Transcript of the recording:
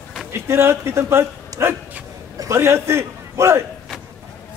Istirahat di tempat. Gerak. Variasi mulai.